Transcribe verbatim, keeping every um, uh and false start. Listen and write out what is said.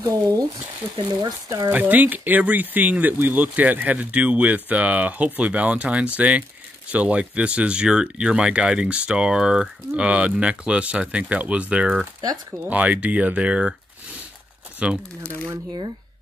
Gold with the North Star look. I think everything that we looked at had to do with uh, hopefully Valentine's Day. So like this is your You're My Guiding Star mm. uh, necklace. I think that was their That's cool. idea there. So another one here.